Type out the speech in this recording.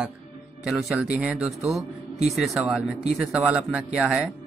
चलो चलते हैं दोस्तों तीसरे सवाल में। तीसरा सवाल अपना क्या है?